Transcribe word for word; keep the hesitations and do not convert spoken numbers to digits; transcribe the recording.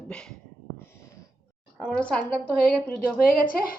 আমারও স্নান টান তো হয়ে গেছে, পুজো দেওয়া হয়ে গেছে।